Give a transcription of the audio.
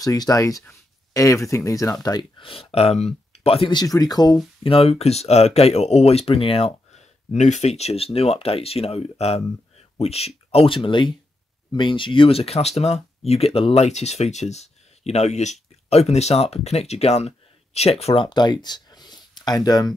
These days, everything needs an update. But I think this is really cool, you know, because Gator are always bringing out new features, new updates, you know, which ultimately means you as a customer, you get the latest features. You know, you just open this up, connect your gun, check for updates, and